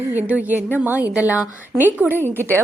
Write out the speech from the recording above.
இந்து என்னம்மா இதெல்லாம், நீ கூட என்கிட்ட